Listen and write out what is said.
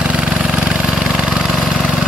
(no speech)